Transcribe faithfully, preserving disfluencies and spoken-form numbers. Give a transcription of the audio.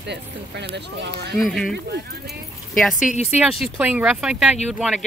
This in front of the Chihuahua. Mm-hmm. Yeah, see, you see how she's playing rough like that? You would want to get.